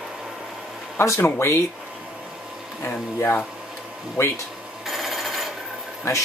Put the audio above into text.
I'm just gonna wait. And yeah, wait. Nice.